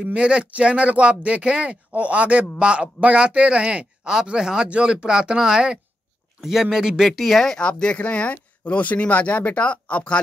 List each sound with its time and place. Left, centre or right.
0.0 s speech: right; by 7.5 s centre
7.5 s speech: left